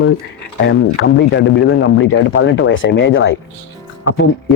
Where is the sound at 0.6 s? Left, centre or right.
Left.